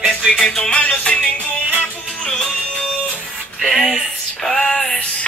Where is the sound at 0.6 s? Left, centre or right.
Left.